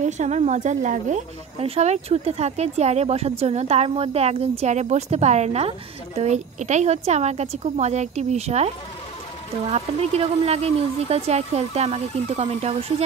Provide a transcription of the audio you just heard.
বেশ আমার মজার লাগে, কারণ সবাই ছুটতে থাকে চেয়ারে বসার জন্য, তার মধ্যে একজন চেয়ারে বসতে পারে না। তো এটাই হচ্ছে আমার কাছে খুব মজার একটি বিষয়। তো আপনাদের কীরকম লাগে মিউজিক্যাল চেয়ার খেলতে আমাকে কিন্তু কমেন্টে অবশ্যই।